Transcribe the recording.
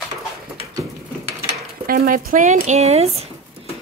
And my plan is